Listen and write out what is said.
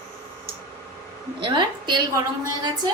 এবার তেল গরম হয়ে গেছে।